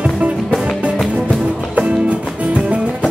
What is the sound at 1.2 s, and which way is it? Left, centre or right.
Music, centre.